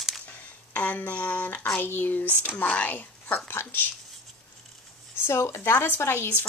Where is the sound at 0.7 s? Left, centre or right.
Left.